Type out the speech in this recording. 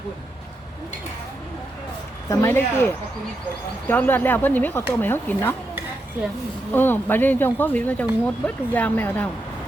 สมัยตะกี้ เจาะเลือดแล้วเพิ่นสิมีข้าวต้มให้เฮากินเนาะ เสีย เออบัดนี้ช่วงโควิดก็จะงดเบิดทุกอย่างแมวเท่า